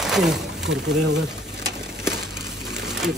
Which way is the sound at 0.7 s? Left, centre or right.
Right.